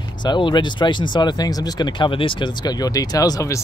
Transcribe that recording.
So all the registration side of things, I'm just going to cover this because it's got your details, obviously.